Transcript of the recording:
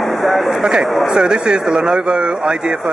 Okay, so this is the Lenovo IdeaPhone